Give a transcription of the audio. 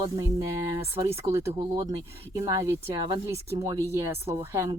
Не сварись, коли ти голодний. І навіть в англійській мові є слово.